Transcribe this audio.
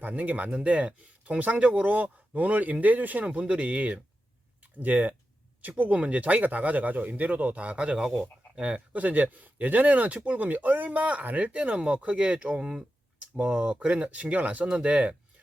받는 게 맞는데, 통상적으로 논을 임대해 주시는 분들이 이제 직불금은 이제 자기가 다 가져가죠. 임대료도 다 가져가고. 예. 그래서 이제 예전에는 직불금이 얼마 안일 때는 뭐 크게 좀 뭐 그래 신경을 안 썼는데,